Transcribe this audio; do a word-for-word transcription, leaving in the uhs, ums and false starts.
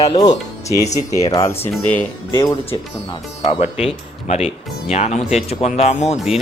చేసి తీరాల్సిందే దేవుడు చెప్తున్నాడు. కాబట్టి మరి జ్ఞానము తెచ్చుకుందాము. దీని.